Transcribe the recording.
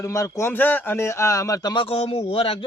મારું કોમ છે અને આ અમારે તમાકુ હું હો રાખજો.